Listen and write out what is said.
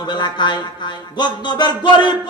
এলাকায় গজনবের গরিব।